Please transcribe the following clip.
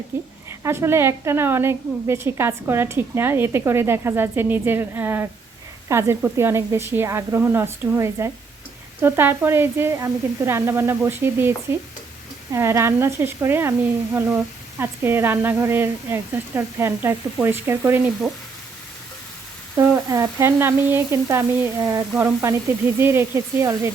কি। আসলে একটানা অনেক বেশি কাজ করা ঠিক না, এতে করে দেখা যায় যে নিজের কাজের প্রতি অনেক বেশি আগ্রহ নষ্ট হয়ে যায়। তো তারপরে এই যে আমি কিন্তু রান্নাবান্না বসিয়ে দিয়েছি। রান্না শেষ করে আমি হলো আজকে রান্নাঘরের এক্সস্টার ফ্যানটা একটু পরিষ্কার করে নিব। তো ফ্যান নামিয়ে কিন্তু আমি গরম পানিতে ভিজিয়ে রেখেছি অলরেডি।